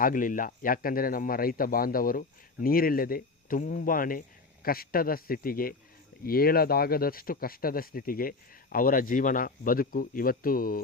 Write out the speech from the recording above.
ಆಗಲಿಲ್ಲ. ಯಾಕಂದರೆ ನಮ್ಮ ರೈತ ಬಾಂಧವರು ನೀರಿಲ್ಲದೆ ತುಂಬಾ ಕಷ್ಟದ ಸ್ಥಿತಿಗೆ, ಹೇಳದಾಗದಷ್ಟು ಕಷ್ಟದ ಸ್ಥಿತಿಗೆ ಅವರ ಜೀವನ ಬದುಕು ಇವತ್ತು.